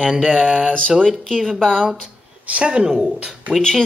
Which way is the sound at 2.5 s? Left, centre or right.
Right.